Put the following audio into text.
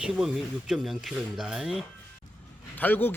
15미 6.0kg입니다. 달고기.